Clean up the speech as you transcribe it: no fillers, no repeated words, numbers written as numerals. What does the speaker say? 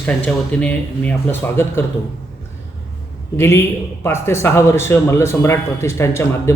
प्रतिष्ठानच्या वतीने मी आपलं स्वागत करतो. गेली 5 ते 6 वर्ष मल्लसम्राट प्रतिष्ठानच्या माध्यमातून.